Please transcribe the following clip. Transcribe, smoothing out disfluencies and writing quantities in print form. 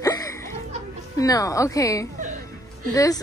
No, okay. This.